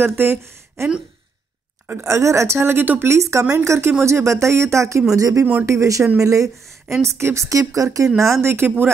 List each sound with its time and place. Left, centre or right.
0.0 s a woman's voice: right
2.0 s speech: right
2.6 s speech: right
3.1 s speech: right
5.4 s speech: right
5.7 s a woman's voice: right
8.2 s speech: right